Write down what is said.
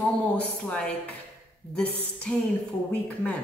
Almost like disdain for weak men.